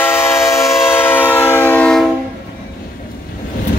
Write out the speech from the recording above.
(no speech)